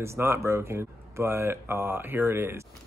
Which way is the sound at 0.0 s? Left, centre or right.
Centre.